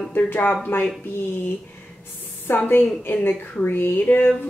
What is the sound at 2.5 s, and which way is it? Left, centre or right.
Speech, left.